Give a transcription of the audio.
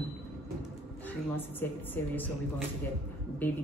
She wants to take it serious, so we're going to get baby.